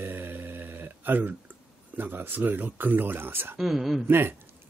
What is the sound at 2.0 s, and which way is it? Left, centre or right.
Speech, right.